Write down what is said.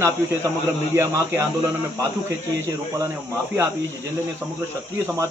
આપ્યું છે સમગ્ર મીડિયામાં કે આંદોલન અમે પાછું ખેંચીએ છીએ, રૂપાલાને માફી આપીએ છીએ, જેને લઈને સમગ્ર ક્ષત્રિય સમાજ.